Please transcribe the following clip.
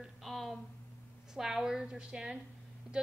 flowers or sand.